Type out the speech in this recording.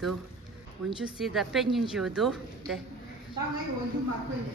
འདུག་འོན་ཇུ་སི་ད་དཔེ་སྙིང་རྗེ་པོ་འདུག་དེ།